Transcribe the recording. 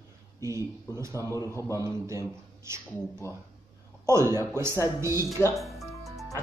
E o nosso namoro rouba muito tempo. Desculpa. Olha, com essa dica.